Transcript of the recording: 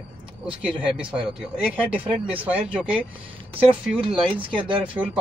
उसकी जो है मिसफायर होती है। एक है डिफरेंट मिसफायर जो कि सिर्फ फ्यूल लाइंस के अंदर, फ्यूल।